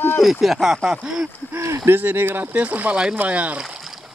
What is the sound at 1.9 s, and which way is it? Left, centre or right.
Speech, right.